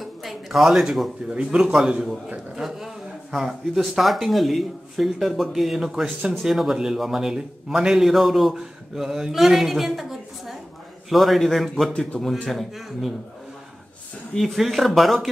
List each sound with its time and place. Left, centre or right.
0.0 s a sound: centre
1.3 s a man's voice: centre
2.6 s a man's voice: centre
12.1 s speech: centre
12.4 s speech: centre
14.3 s speech: centre